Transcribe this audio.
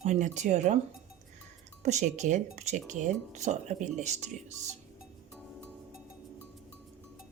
Oynatıyorum. Bu şekil, bu şekil, sonra birleştiriyoruz.